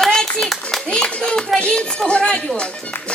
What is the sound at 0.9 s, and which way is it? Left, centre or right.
Speech, left.